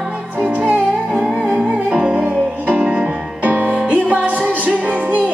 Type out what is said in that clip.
Светлей. И в вашей жизни.